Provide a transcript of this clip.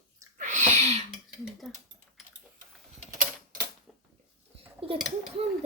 진짜. 이게 통통한데.